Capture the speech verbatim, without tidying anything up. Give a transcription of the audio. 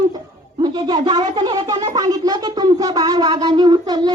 म्हणजे ज्या जावचं नेलं, त्यांना सांगितलं की तुमचं बाळ वाघाने उचललं.